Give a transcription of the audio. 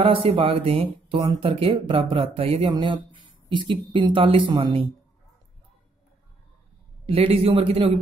से भाग दें तो अंतर के बराबर आता है। यदि हमने इसकी 45 मानी, लेडीज की उम्र कितनी होगी?